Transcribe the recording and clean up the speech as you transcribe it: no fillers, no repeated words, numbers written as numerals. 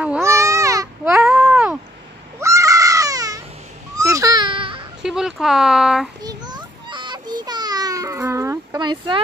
Wow! Wow! Cable car. 이거 아니다. 아, 가만히 있어.